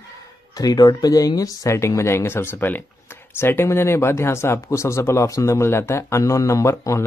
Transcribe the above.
Three dot पे जाएंगे, setting में जाएंगे। सबसे पहले सेटिंग में जाने के बाद यहाँ से आपको सबसे पहला ऑप्शन मिल जाता है अननोन नंबर।